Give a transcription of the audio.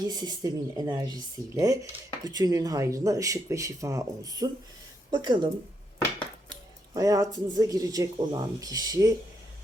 Sistemin enerjisiyle bütünün hayrına ışık ve şifa olsun. Bakalım hayatınıza girecek olan kişi.